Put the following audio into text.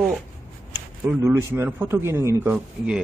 누르시면 포토 기능이니까 이게.